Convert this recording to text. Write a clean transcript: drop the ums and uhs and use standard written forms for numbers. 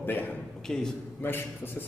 Terra. O que é isso? México, você